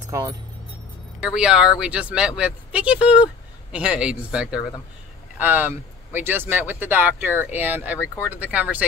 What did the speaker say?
It's calling. Here we are. We just met with Vicky Foo. Yeah, Aiden's back there with him. We just met with the doctor, and I recorded the conversation.